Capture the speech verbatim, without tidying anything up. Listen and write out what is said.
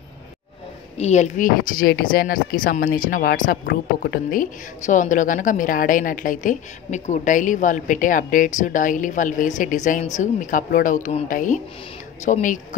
ఈ ఎల్విహెచ్జే డిజైనర్స్కి సంబంధించిన WhatsApp group ఒకటి ఉంది. సో అందులో కనుక మీరు యాడ్ అయినట్లయితే మీకు డైలీ వాళ్ళు పెట్టే అప్డేట్స్, డైలీ వాళ్ళు వేసే డిజైన్స్ మీకు అప్లోడ్ అవుతూ ఉంటాయి. సో మీకు.